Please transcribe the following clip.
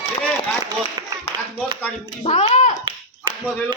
એ હાથ બોસ, હાથ બોસ કાઢી મૂકીશું. હાથ બોસ.